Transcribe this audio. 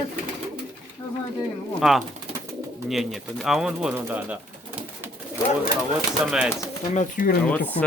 Я знаю, де він. Вон. А, ні, то, а вон, да. А от самець. Самець Юрин. А от.